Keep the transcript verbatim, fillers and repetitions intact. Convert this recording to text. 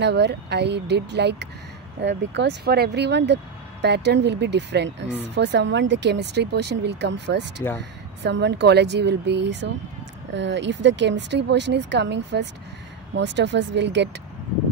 Hour I did like uh, because for everyone the pattern will be different. Mm. For someone the chemistry portion will come first. Yeah. Someone ecology will be so. Uh, if the chemistry portion is coming first, most of us will get.